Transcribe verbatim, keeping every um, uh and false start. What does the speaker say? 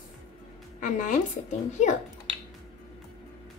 And I am sitting here.